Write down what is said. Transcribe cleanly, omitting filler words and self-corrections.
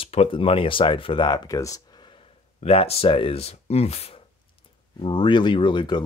Put the money aside for that because that set is oomph, really, really good.